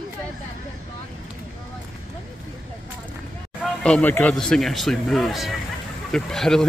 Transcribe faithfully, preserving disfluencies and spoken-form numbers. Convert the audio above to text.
Oh my God, this thing actually moves. They're pedaling.